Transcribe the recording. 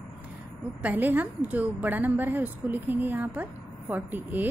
वो पहले हम जो बड़ा नंबर है उसको लिखेंगे यहाँ पर 48।